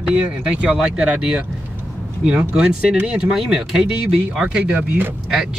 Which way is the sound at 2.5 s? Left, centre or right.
Centre.